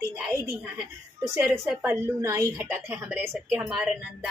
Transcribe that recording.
नाई दिहा है, तो सिर से पल्लू नाई हटत है हमरे सबके। हमारे नंदा।